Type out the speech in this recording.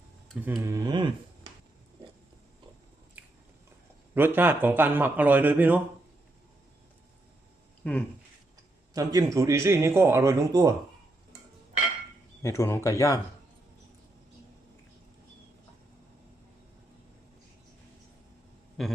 อื้อหือ รสชาติของการหมักอร่อยเลยพี่เนาะ น้ำจิ้มสูตรอีซี่นี่ก็อร่อยลงตัว ในส่วนของไก่ย่าง